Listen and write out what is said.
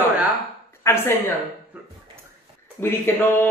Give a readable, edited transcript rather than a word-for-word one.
Ensenya'l. Vull dir que no.